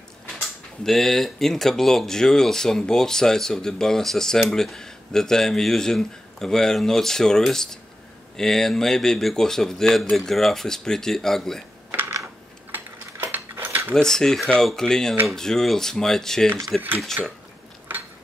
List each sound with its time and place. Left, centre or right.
0.8 s speech: centre
12.7 s mechanisms: right
13.9 s speech: centre
17.2 s speech: right
17.9 s a sound: right